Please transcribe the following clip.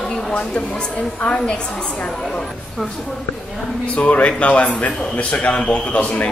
We want the most in our next Miss Kalimpong. So right now I'm with Mr. Kalimpong 2019.